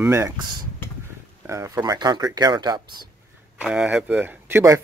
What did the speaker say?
Mix for my concrete countertops. I have the 2x.